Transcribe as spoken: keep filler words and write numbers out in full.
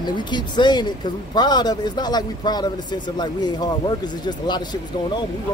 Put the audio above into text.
And we keep saying it because we proud of it. It's not like we proud of it in the sense of like we ain't hard workers. It's just a lot of shit was going on. But we